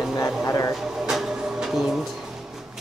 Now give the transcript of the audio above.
And Mad Hatter themed.